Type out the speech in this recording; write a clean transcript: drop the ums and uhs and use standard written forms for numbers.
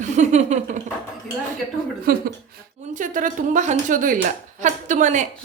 ಇಲ್ಲ, ಕೆಟ್ಟೋಗ್ಬಿಡುತ್ತೆ. ಮುಂಚೆ ಥರ ತುಂಬ ಹಂಚೋದು ಇಲ್ಲ, 10 ಮನೆ.